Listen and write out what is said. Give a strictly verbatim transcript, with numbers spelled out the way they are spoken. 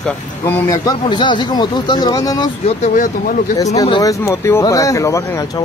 Como mi actual policía, así como tú estás grabándonos, yo te voy a tomar lo que es tu nombre. Es que no es motivo para que lo bajen al chavo.